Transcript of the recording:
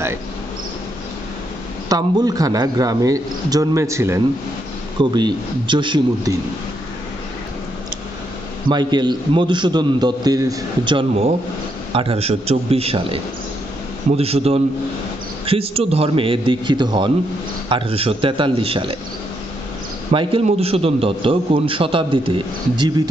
তাম্বুলখানা গ্রামে জন্মেছিলেন কবি জসীমউদ্দীন। মাইকেল মধুসূদন দত্তের জন্ম 1824 সালে। মধুসূদন খ্রিস্ট ধর্মে দীক্ষিত হন 1843 সালে। মাইকেল মধুসূদন দত্ত কোন শতাব্দীতে জীবিত?